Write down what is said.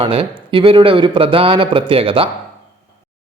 ഇവരുടെ ഒരു പ്രധാന പ്രത്യേകത.